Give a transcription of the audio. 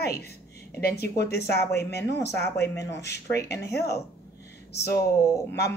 Life. And then ki kote sa ap mennen w, sa ap mennen w straight in hell. So, ma.